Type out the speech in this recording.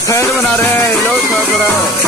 Side बना रहे हैं ये लोग थोड़ा थोड़ा।